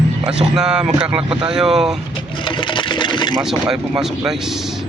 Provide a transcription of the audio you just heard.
Pasok na, magka-clock pa tayo. Pumasok, ay pumasok guys.